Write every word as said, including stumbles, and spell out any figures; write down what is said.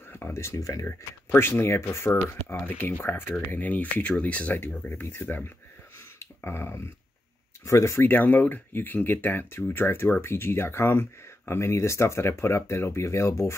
uh, this new vendor. Personally, I prefer uh, the Game Crafter, and any future releases I do are going to be through them. Um, for the free download, you can get that through drive thru R P G dot com. Um, any of the stuff that I put up that'll be available.